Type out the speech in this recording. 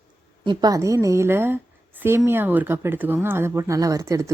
இப்போ அதே நெய்யில் சேமியா ஒரு கப் எடுத்துக்கோங்க. அதை போட்டு நல்லா வறுத்து எடுத்து.